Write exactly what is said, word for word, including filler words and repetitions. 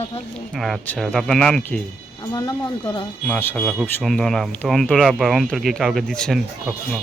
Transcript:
থাকবো। আচ্ছা, তো আপনার নাম কি? আমার নাম অন্তরা। মাশাআল্লাহ, খুব সুন্দর নাম। তো অন্তরা বা অন্তর কি কাউকে দিচ্ছেন কখনো?